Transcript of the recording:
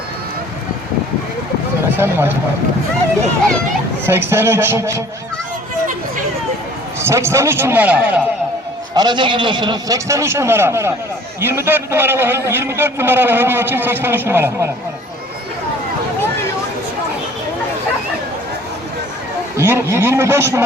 Söylesem mi acaba? 83. 83 numara. Araca gidiyorsunuz. 83 numara. 24 numaralı hediye için 83 numara. 25 numara.